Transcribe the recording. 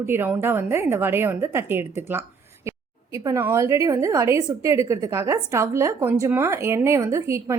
குட்டி ரவுண்டாக வந்து இந்த வடையை வந்து தட்டி எடுத்துக்கலாம். இப்போ நான் ஆல்ரெடி வந்து வடையை சுட்டு எடுக்கிறதுக்காக ஸ்டவ்வில் கொஞ்சமாக எண்ணெய் வந்து ஹீட் பண்ணி.